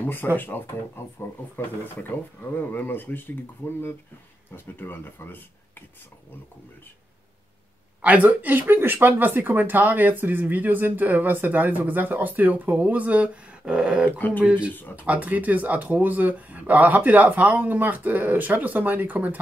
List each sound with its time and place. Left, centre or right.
0.0 s speech: left
8.0 s speech: right
14.1 s speech: left
15.0 s speech: right